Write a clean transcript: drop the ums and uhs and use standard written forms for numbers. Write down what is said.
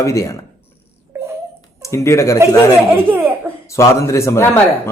കവിതയാണ്. ഇന്ത്യയുടെ കരച്ചിൽ ആരായിരിക്കും? എനിക്കറിയാം. സ്വാതന്ത്ര്യ സമരം. ഞാൻ പറയാം.